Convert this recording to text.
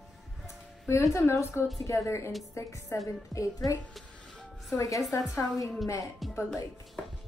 We went to middle school together in 6th, 7th, 8th grade. So I guess that's how we met, but like,